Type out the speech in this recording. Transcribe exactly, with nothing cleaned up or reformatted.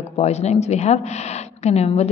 Poisonings we have. You can remember.